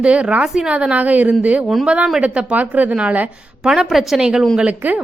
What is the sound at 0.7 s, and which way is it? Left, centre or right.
A woman's voice, right.